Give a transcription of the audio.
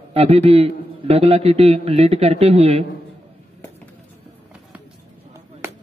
अभी भी डोगला की टीम लीड करते हुए।